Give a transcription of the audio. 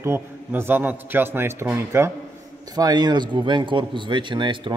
На задната част на S-Tronic. Това е един разглобен корпус вече на S-Tronic.